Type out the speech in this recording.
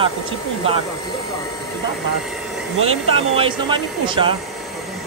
Tipo um vácuo. Tudo a vácuo. Tudo a vácuo. Não vou nem botar a mão aí, senão vai me puxar.